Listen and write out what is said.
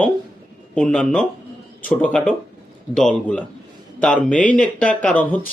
অন্যান্য ছোটোখাটো দলগুলা। তার মেইন একটা কারণ হচ্ছে।